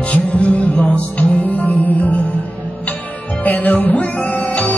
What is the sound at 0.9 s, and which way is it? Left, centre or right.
Music, left.